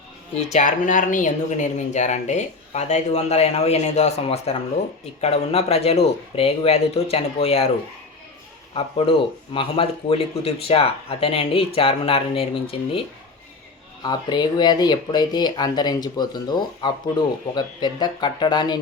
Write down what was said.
ఈ చార్మినార్ని ఎందుకు నిర్మించారంటే 1588వ సంవత్సరంలో ఇక్కడ ఉన్న ప్రజలు ప్రేగు వ్యాధితో చనిపోయారు. అప్పుడు మహమ్మద్ కులీ కుతుబ్ షా అతనండి ఈ చార్మినార్ని నిర్మించింది. ఆ ప్రేగు వ్యాధి ఎప్పుడైతే అంతరించిపోతుందో అప్పుడు ఒక పెద్ద కట్టడాన్ని.